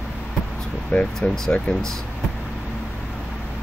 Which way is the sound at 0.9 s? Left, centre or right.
Left.